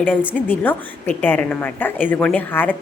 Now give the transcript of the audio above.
ఐడల్స్ని దీనిలో పెట్టారన్నమాట. ఇదిగోండి హారతి.